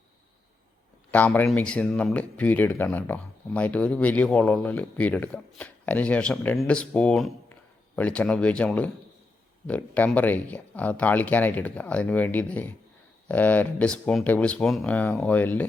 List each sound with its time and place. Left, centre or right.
1.1 s speech: centre